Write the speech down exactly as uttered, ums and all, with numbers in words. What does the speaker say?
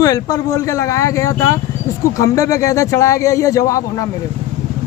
Helper बोल के लगाया गया था, इसको खंबे पे कैसे चढ़ाया गया, ये जवाब होना मेरे को।